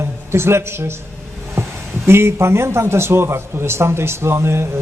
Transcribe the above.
Tych lepszych. I pamiętam te słowa, które z tamtej strony